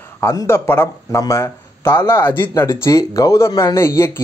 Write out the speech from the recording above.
அந்த படம் நம்ம தல அஜித் நடித்து கௌதம் மேனனை இயக்கி.